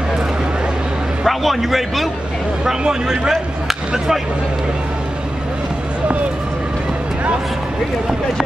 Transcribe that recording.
Round one, you ready, blue? Round one, you ready, red? Let's fight.